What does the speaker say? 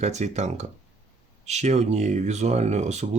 Танка. Ще однією візуальною особливістю.